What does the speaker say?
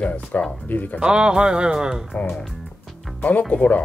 じゃないですか、リリカちゃん。ああ、はいはいはい。うん。あの子ほら。